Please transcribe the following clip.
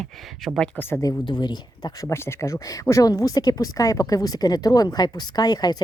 Що батько садив у дворі. Так що, бачите, ж кажу, уже он вусики пускає, поки вусики не трогаємо, хай пускає, хай це.